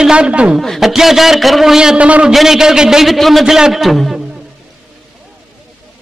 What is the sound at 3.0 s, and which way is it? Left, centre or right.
Speech, centre.